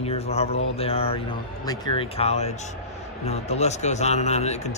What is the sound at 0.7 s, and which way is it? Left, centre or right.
A man's voice, left.